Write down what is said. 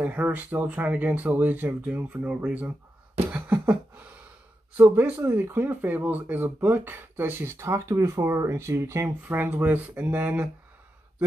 And her still trying to get into the Legion of Doom for no reason. So basically, the Queen of Fables is a book that she's talked to before and she became friends with, and then